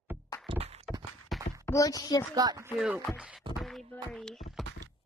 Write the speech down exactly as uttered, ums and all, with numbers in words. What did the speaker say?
Glitch just got juked. Really blurry.